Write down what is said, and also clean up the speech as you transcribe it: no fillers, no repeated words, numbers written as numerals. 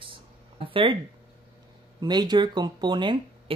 Third major component.